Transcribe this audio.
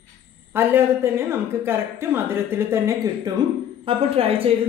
അല്ലാതെ തന്നെ നമുക്ക് കറക്റ്റ് മധുരത്തിൽ തന്നെ കിട്ടും. അപ്പോൾ ട്രൈ ചെയ്ത്.